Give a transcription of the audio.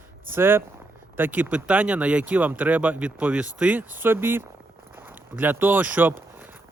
Це такі питання, на які вам треба відповісти собі для того, щоб